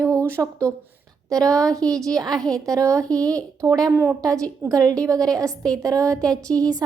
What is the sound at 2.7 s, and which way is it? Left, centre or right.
Speech, right.